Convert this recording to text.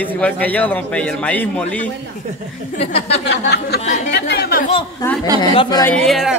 Es igual que yo, don Pey, el maíz molí. No, pero ahí era.